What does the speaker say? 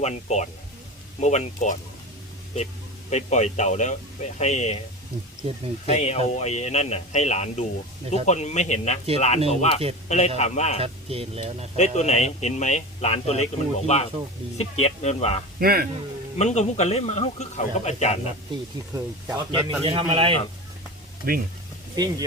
วันก่อน เมื่อวันก่อน ไปปล่อยเต่าแล้วไปให้ 717 ให้เอาไอ้นั่นน่ะ ให้หลานดู นะครับ ทุกคนไม่เห็นนะ หลานบอกว่า 717 ก็เลยถามว่า ชัดเจนแล้วนะครับ ได้ตัวไหนเห็นไหมหลานตัวเล็กมันบอกว่า ผู้ที่โชคดี 17เดินว่า มันก็พูดกันเลยมาเอ้าคือเขากับอาจารย์นะ ที่เคยจับ เกมนี้จะทำอะไร วิ่ง วิ่ง.